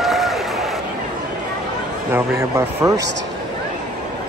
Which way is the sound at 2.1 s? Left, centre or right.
Centre.